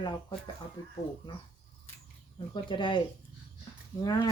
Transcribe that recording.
เราก็จะเอาไปปลูกเนาะ มันก็จะได้ ง่าย